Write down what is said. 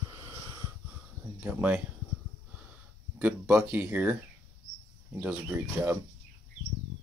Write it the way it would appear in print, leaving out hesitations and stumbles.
I got my good Bucky here. He does a great job.